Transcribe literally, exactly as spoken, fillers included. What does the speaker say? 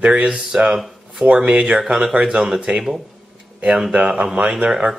There is uh, four major arcana cards on the table and uh, a minor arcana.